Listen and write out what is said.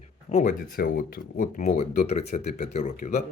Молоді — це от молодь до 35 років. Да?